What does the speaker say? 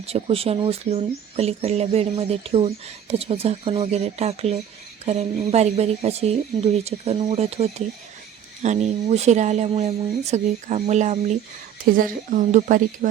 Cushion उचलून पलीकडल्या बेडमध्ये ठेवून त्याच्यावर झाकण वगैरे टाकलं, कारण बारीक बारीक अशी धुळीचे कण उडत होते आणि उशिरा आल्यामुळे मग सगळी कामं लांबली. ते जर दुपारी किंवा.